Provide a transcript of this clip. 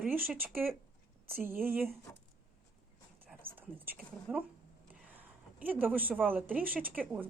Трішечки цієї, зараз до ниточки приберу. І довишивала трішечки, ось.